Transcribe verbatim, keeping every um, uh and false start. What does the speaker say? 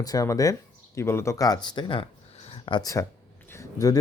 হচ্ছে আমাদের কি বলতো কাজ, তাই না? আচ্ছা, যদি।